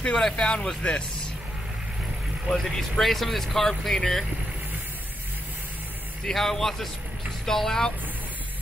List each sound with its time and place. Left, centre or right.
0.0 s speech: centre
2.5 s speech: centre
6.2 s a man's voice: centre